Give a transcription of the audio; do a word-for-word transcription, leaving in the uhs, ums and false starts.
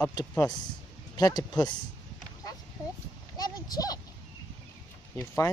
Octopus. Platypus. Platypus. Let me check. You find.